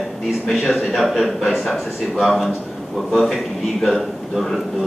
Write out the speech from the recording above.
These measures adopted by successive governments were perfectly legal, though